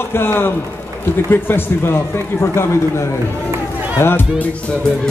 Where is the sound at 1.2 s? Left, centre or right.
Left.